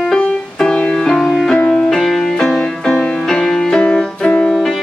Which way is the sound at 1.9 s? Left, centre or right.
Centre.